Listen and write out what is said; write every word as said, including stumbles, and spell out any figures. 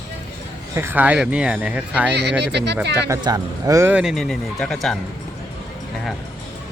คล้ายๆแบบเนี้ยเนี่ยคล้ายๆนี่ก็จะเป็นแบบจักรจันทร์เออนี่นี่นี่นี่จักรจันทร์ นะฮะ